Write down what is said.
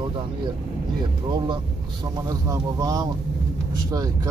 Ovdje nije problem, samo ne znamo vamo šta je.